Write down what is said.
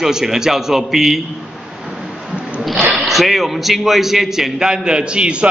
就选的叫做 B。所以我们经过一些简单的计算。